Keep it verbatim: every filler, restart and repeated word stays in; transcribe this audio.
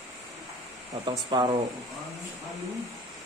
Matang separuh.